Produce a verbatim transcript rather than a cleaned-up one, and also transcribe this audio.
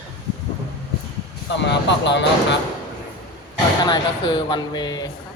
ต่อมาปลอกล้อนอกครับ ส่วนข้างในก็คือ one way.